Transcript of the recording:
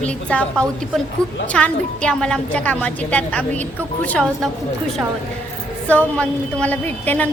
चा पावती पण खूप छान भेटते आम्हाला आमच्या कामाची. त्यात आम्ही इतकं खुश आहोत ना, खूप खुश आहोत. सो मग मी तुम्हाला भेटते नंतर.